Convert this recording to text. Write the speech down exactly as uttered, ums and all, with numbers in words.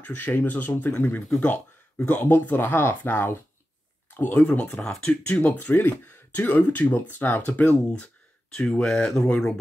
With Sheamus or something. I mean, we've, we've got we've got a month and a half now. Well, over a month and a half, two two months really, two over two months now to build to uh, the Royal Rumble.